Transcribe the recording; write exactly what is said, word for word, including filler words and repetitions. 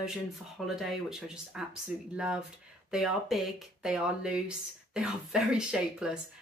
Version for holiday, which I just absolutely loved. They are big, they are loose, they are very shapeless.